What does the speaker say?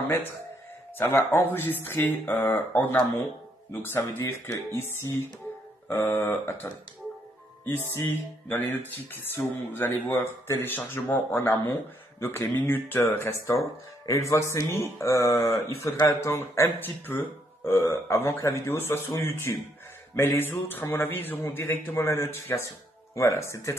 Mettre, ça va enregistrer en amont. Donc ça veut dire que ici, attendez, ici dans les notifications, vous allez voir téléchargement en amont, donc les minutes restantes. Et une fois que c'est mis, il faudra attendre un petit peu avant que la vidéo soit sur YouTube. Mais les autres, à mon avis, ils auront directement la notification. Voilà, c'était.